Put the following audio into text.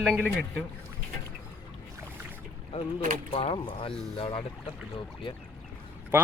ഇല്ലെങ്കിലും കിട്ടും. അതെന്തോ പാമ്പ അല്ല, അടുത്ത ഫിലോപ്പിയ.